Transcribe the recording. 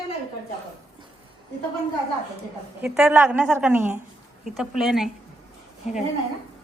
ना इकडच्या पण. तिथं पण काय जातं ते टप्पे. इथं लागण्यासारखं नाही आहे, इथं प्लेन आहे. हे काय? हे नाही ना.